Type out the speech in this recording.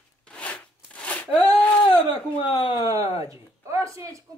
Eba, comadre! Oxente,